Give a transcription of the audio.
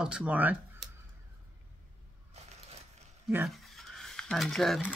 Tomorrow. Yeah, and